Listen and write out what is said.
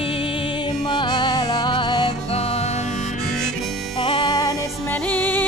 Mile I've gone, and it's many.